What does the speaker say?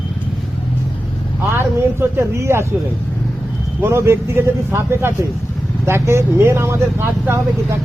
আর means হচ্ছে reassurance. কোনো ব্যক্তিকে যদি সাপে কাটে, তাকে মেন আমাদের কাজটা হবে কি, তাকে